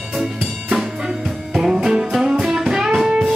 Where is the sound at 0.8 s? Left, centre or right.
Centre.